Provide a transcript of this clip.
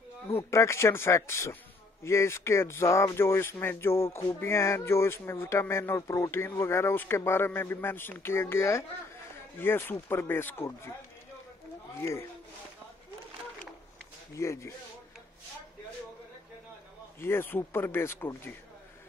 Nutrition facts, ये इसके अज्जा जो इसमें जो खूबियां हैं, जो इसमें विटामिन और प्रोटीन वगैरह उसके बारे में भी मेंशन किया गया है। ये सुपर बिस्कुट जी, ये जी, ये सुपर बिस्कुट जी।